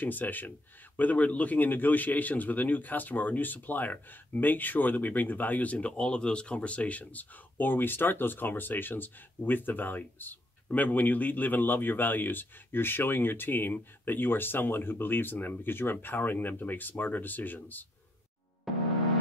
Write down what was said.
Session, whether we're looking in negotiations with a new customer or a new supplier, make sure that we bring the values into all of those conversations, or we start those conversations with the values. Remember, when you lead, live, and love your values, you're showing your team that you are someone who believes in them because you're empowering them to make smarter decisions.